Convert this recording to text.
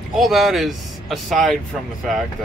All that is aside from the fact